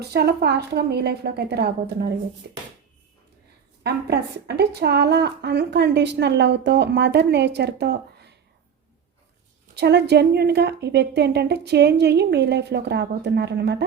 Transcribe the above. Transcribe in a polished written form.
చాలా ఫాస్ట్గా మీ లైఫ్లోకి అయితే రాబోతున్నారు ఈ వ్యక్తి. ఎంప్రెస్ అంటే చాలా అన్కండిషనల్ లవ్తో, మదర్ నేచర్తో చాలా జెన్యున్గా ఈ వ్యక్తి ఏంటంటే చేంజ్ అయ్యి మీ లైఫ్లోకి రాబోతున్నారు అనమాట.